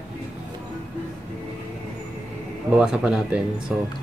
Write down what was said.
Bawasan pa natin. So,